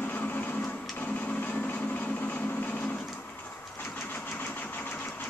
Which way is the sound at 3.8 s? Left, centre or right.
Left.